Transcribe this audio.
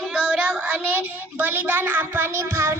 ગૌરવ અને બલિદાન આપવાની ભાવના.